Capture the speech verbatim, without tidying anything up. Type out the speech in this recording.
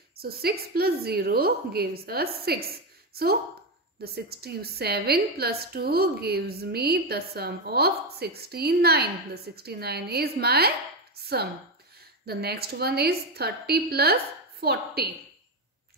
So six plus zero gives us six. So the sixty-seven plus two gives me the sum of sixty-nine. The sixty-nine is my sum. The next one is thirty plus forty.